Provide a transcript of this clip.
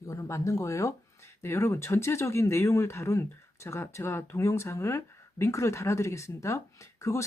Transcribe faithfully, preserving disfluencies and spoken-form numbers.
이거는 맞는 거예요. 네, 여러분 전체적인 내용을 다룬 제가, 제가 동영상을 링크를 달아드리겠습니다. 그곳.